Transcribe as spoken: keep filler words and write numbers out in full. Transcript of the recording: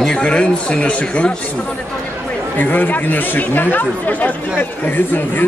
Niech ręce naszych ojców i wargi naszych matek powiedzą.